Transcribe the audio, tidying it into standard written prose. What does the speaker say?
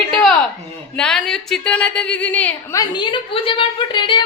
ಬಿಟ್ಟು ನಾನು ಚಿತ್ರಾನ್ನ ತಂದಿದ್ದೀನಿ. ಅಮ್ಮ, ನೀನು ಪೂಜೆ ಮಾಡ್ಬಿಟ್ಟು ರೆಡಿ.